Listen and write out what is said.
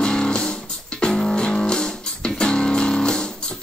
(no speech)